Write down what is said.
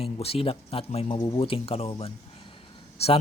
Busilak at may mabubuting kalooban. Sana.